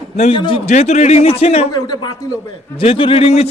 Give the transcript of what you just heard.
না, যেহেতু রিডিং নিচ্ছি না, ওটা বাতিল হবে। যেহেতু রিডিং নিচ্ছি।